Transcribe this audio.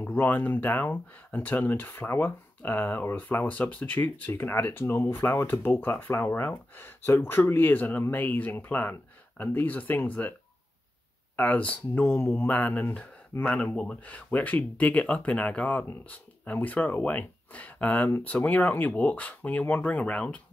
Grind them down and turn them into flour or a flour substitute, so you can add it to normal flour to bulk that flour out. So it truly is an amazing plant, and these are things that as normal man and woman, we actually dig it up in our gardens and we throw it away. So when you're out on your walks, when you're wandering around,